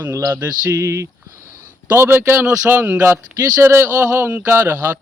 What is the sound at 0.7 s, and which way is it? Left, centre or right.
Speech, right.